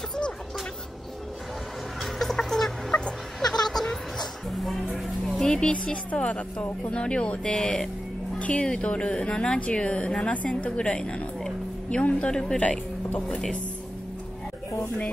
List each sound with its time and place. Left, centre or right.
2.0 s chicken: centre
2.9 s music: centre
3.3 s music: centre
4.9 s a woman's voice: centre
8.4 s a woman's voice: left